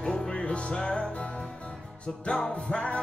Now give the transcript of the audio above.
Put me aside, so don't find.